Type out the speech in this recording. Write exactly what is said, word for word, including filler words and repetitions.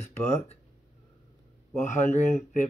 Book, one hundred fifty.